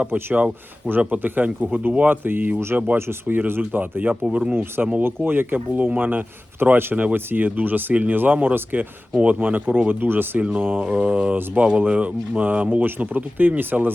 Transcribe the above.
Почав вже потихеньку годувати і вже бачу свої результати. Я повернув все молоко, яке було у мене втрачене в оці дуже сильні заморозки. От, в мене корови дуже сильно збавили молочну продуктивність, але